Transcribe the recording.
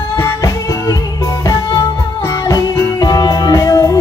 里到哪里？